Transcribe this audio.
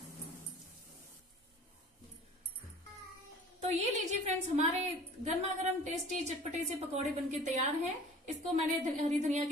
तो ये लीजिए फ्रेंड्स, हमारे गर्मा गर्म टेस्टी चटपटे से पकौड़े बनके तैयार हैं। इसको मैंने हरी धनिया।